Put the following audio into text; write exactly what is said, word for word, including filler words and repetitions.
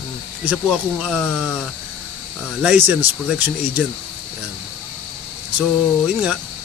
Isa po akong uh, uh, licensed protection agent. Yan. So, yun nga.